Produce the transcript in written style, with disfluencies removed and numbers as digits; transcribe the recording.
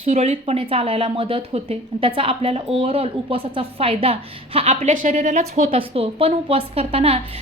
सुरळीतपणे चालायला मदत होते आणि त्याचा आपल्याला ओव्हरऑल उपवासाचा फायदा हा आपल्या शरीरालाच होत असतो. पण उपवास करताना.